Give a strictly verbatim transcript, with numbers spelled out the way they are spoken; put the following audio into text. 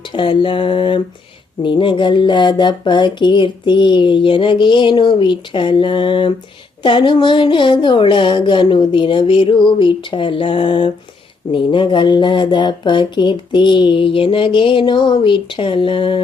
Vittala, ನಿನಗಲ್ಲದಪ್ಪ Keerthi ಎನಗೇನು Vittala, ತನುಮನದೊಳಗನು ದಿನವಿರು Vittala, ನಿನಗಲ್ಲದಪ್ಪ Keerthi ಎನಗೇನೋ Vittala.